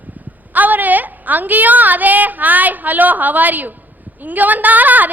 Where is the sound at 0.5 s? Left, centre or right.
Right.